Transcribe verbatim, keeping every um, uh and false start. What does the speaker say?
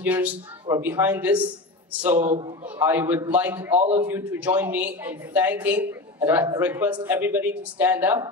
Who are behind this. So I would like all of you to join me in thanking, and I request everybody to stand up.